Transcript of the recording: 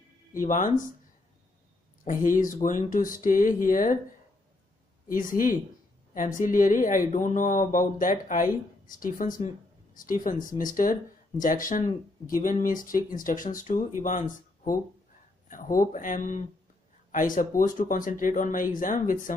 Evans, he is going to stay here, is he? McLeary, I don't know about that. I, Stephens, Mr. Jackson given me strict instructions to Evans. Hope am I supposed to concentrate on my exam with some.